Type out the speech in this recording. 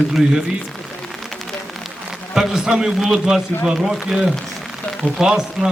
Другий рік. Так же само було 22 роки, Попасна.